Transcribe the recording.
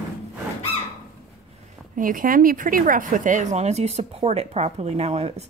And you can be pretty rough with it as long as you support it properly. Now, I was